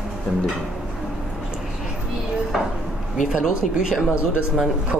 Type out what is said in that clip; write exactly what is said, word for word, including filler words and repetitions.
Im Leben. Wir verlosen die Bücher immer so, dass man